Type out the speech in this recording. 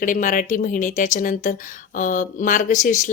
इकडे मराठी महिने, त्याच्यानंतर मार्गशीर्ष.